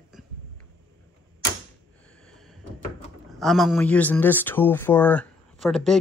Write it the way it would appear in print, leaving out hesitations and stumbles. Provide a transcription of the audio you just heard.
I'm only using this tool for the big